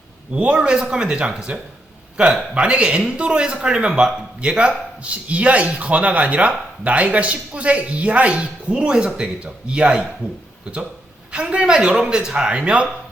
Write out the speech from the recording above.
or로 해석하면 되지 않겠어요? 그러니까 만약에 and로 해석하려면 얘가 이하 이거나가 아니라 나이가 19세 이하 이고로 해석되겠죠. 이하 이고. 그렇죠? 한글만 여러분들 잘 알면.